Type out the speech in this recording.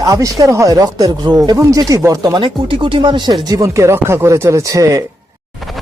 আবিষ্কার হয় রক্তের গ্রুপ, এবং যেটি বর্তমানে কোটি কোটি মানুষের জীবনকে রক্ষা করে চলেছে।